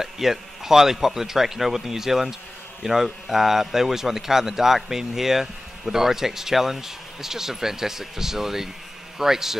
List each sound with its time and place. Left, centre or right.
0.0 s a man's voice: centre